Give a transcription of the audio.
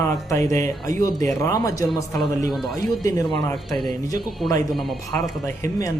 ಆಗ್ತಾ ಇದೆ. ಅಯೋಧ್ಯೆ ರಾಮ ಜನ್ಮಸ್ಥಳದಲ್ಲಿ ಒಂದು ಅಯೋಧ್ಯೆ ನಿರ್ಮಾಣ ಆಗ್ತಾ ಇದೆ. ನಿಜಕ್ಕೂ ಕೂಡ ಇದು ನಮ್ಮ ಭಾರತದ ಹೆಮ್ಮೆ.